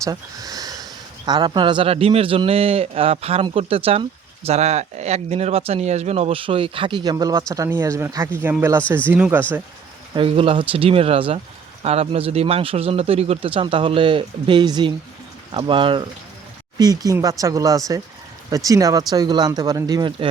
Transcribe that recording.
আর আপনারা যারা ডিমের জন্যে ফার্ম করতে চান, যারা একদিনের বাচ্চা নিয়ে আসবেন, অবশ্যই খাকি ক্যাম্বেল বাচ্চাটা নিয়ে আসবেন। খাকি ক্যাম্বেল আছে, ঝিনুক আছে, এগুলো হচ্ছে ডিমের রাজা। আর আপনি যদি মাংসের জন্য তৈরি করতে চান তাহলে বেইজিং, আবার পিকিং বাচ্চাগুলো আছে, চীনা বাচ্চা, ওইগুলো আনতে পারেন ডিমের।